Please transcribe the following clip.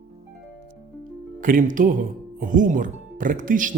Крім того, гумор практично